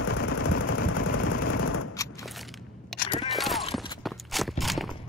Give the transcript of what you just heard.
Grenade out.